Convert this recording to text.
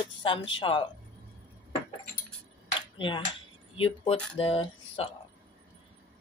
Some salt. Yeah, you put the salt.